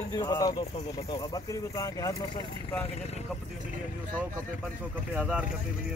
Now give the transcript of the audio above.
بتاؤ دوستوں کو بتاؤ۔ ٻڪري به توهان کي هر نسل جي توهان کي جيتري کپنديون ملي وينديون، 100 کپي، 500 کپي، 1000 کپي ملي.